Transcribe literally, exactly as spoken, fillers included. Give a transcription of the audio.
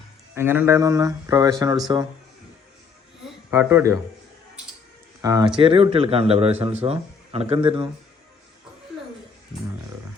എങ്ങനെ ഉണ്ടായിരുന്നു അന്ന് പ്രവേശനോത്സവം? പാട്ട് പാടിയോ? ആ, ചെറിയ കുട്ടികൾക്കാണല്ലേ പ്രവേശനോത്സവം. അനക്കെന്തായിരുന്നു? ഉം.